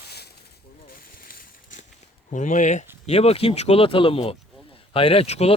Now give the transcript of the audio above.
Hurma ye. Ye bakayım, çikolatalı mı o? Hayır hayır, çikolata.